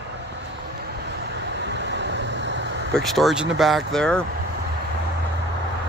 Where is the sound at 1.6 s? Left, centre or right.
Right.